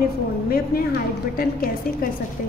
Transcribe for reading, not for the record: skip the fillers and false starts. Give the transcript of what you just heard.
Phone में अपने hide button कैसे कर सकते हैं।